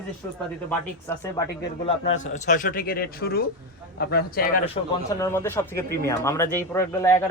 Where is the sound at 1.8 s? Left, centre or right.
Left.